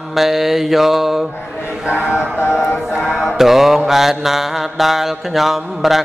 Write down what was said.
មេយោ ទងឯណាដែលខ្ញុំព្រះ។